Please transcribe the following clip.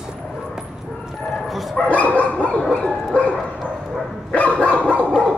Força.